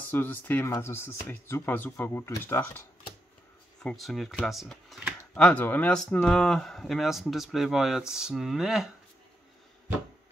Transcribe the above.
System. Also es ist echt super, super gut durchdacht. Funktioniert klasse. Also im ersten Display war jetzt, ne.